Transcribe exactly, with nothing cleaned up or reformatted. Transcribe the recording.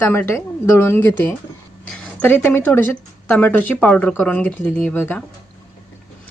टमाटे दळून घेते. तर इथे मी थोडीशी टमॅटोची पावडर करून घेतलेली आहे बघा.